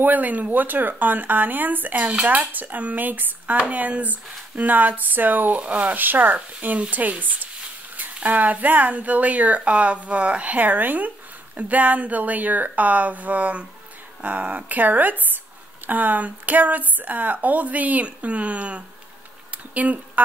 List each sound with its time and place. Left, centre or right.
0.0 s speech: right
3.5 s speech: right
5.6 s speech: right
5.9 s speech: right
6.3 s speech: right
19.5 s a sound: right